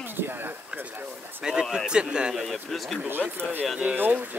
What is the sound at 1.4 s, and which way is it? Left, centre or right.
Speech, centre.